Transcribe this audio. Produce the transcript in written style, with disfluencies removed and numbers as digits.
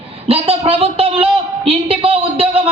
గత ప్రభుత్వంలో ఇంటికో ఉద్యోగం.